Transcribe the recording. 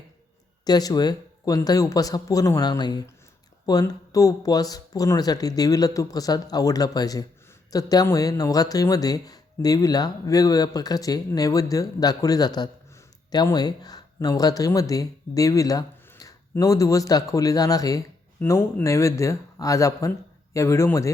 त्याशिवाय कोणताही उपवास हा पूर्ण होणार नाही. पण तो उपवास पूर्ण होण्यासाठी देवीला तो प्रसाद आवडला पाहिजे. तर त्यामुळे नवरात्रीमध्ये देवीला वेगवेगळ्या प्रकारचे नैवेद्य दाखवले जातात. त्यामुळे नवरात्रीमध्ये देवीला 9 दिवस दाखवले जाणारे 9 नैवेद्य आज आपण या व्हिडिओमध्ये.